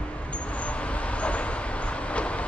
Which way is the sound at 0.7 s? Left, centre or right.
Left.